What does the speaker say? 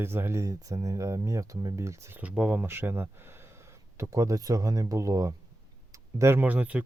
І взагалі це не мій автомобіль, це службова машина, то кода цього не було. Де ж можна цей